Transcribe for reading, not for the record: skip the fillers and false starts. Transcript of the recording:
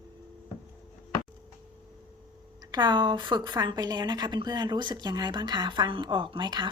เราฝึกฟังไปแล้วนะคะเพื่อนๆรู้สึกยังไงบ้างคะ ฟังออกไหมคะ?